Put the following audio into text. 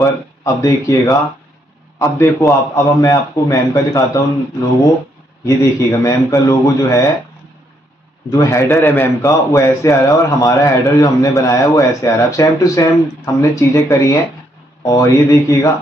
पर अब देखिएगा, अब देखो आप, अब मैं आपको मैम का दिखाता हूँ लोगो। ये देखिएगा मैम का लोगो जो है, जो हेडर है मैम का वो ऐसे आ रहा है और हमारा हेडर जो हमने बनाया है वो ऐसे आ रहा है। अब same to same हमने चीज़ें करी हैं। और ये देखिएगा।